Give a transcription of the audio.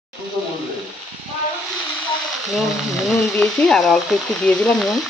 নুন দিয়েছি আর অল্প একটু দিয়ে দিলাম নুন।